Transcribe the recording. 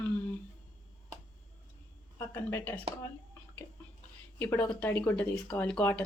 పక్కన పెట్టేసుకోవాలి. ఓకే, ఇప్పుడు ఒక తడిగుడ్డ తీసుకోవాలి, కాటన్.